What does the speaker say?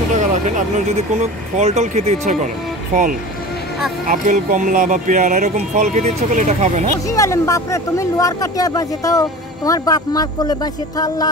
টাকা রাখেন। আপনার যদি কোনো ফল টল খেতে ইচ্ছা করে, ফল, আপেল, কমলা বা পেয়ারা, এরকম ফল খেতে ইচ্ছা করলে এটা খাবেন। হ্যাঁ, খুশি হলাম বাপরে, তুমি লোয়ার কাটিয়ে বাঁচে তাও তোমার বাপ মার কোলে বাঁচে। আল্লাহ।